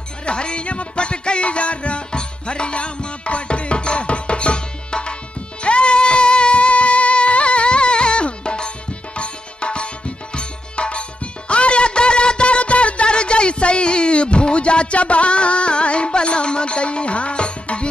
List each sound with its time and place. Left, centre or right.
0.2 s music: left